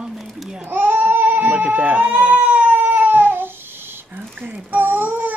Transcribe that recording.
Maybe, yeah. Look at that. Okay, buddy.